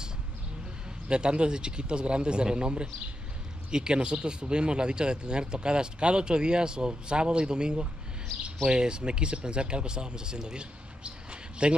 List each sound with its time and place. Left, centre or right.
1.0 s speech: right